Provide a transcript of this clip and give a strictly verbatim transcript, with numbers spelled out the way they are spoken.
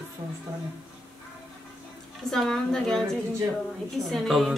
Sonuçta hani. Zamanı da gelecek Öğreteceğim inşallah. İki inşallah. sene. Tabii.